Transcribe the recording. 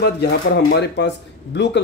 बाद यहाँ पर हमारे पास ब्लू कलर।